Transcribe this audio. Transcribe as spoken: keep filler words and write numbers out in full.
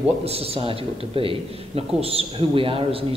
What the society ought to be, and of course who we are as New